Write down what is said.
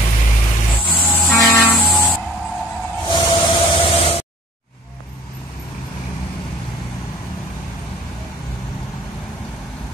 (no speech)